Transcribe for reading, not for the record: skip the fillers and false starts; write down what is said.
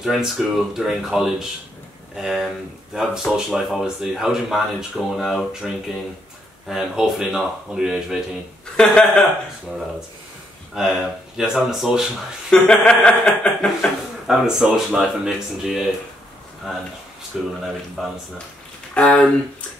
They're in school, they're in college, they have a social life obviously. How do you manage going out, drinking? Hopefully not under the age of 18. Smart lads. Yes, having a social life. Having a social life and mixing GAA and school and everything, balancing it.